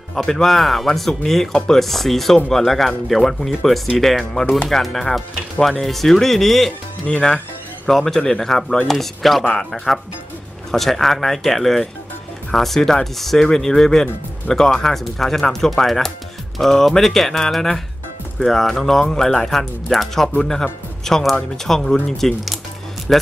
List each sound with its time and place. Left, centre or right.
0.1 s speech: centre
7.1 s speech: centre
7.9 s speech: centre